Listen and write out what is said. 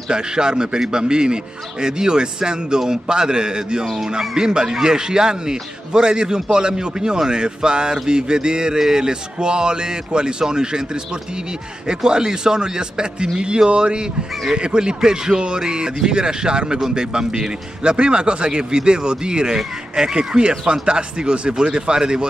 A Sharm per i bambini, ed io, essendo un padre di una bimba di 10 anni, vorrei dirvi un po' la mia opinione, farvi vedere le scuole, quali sono i centri sportivi e quali sono gli aspetti migliori e quelli peggiori di vivere a Sharm con dei bambini. La prima cosa che vi devo dire è che qui è fantastico se volete fare dei vostri